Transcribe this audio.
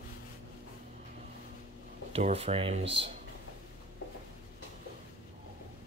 Door frames.